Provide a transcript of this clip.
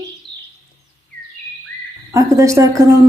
Arkadaşlar, kanalıma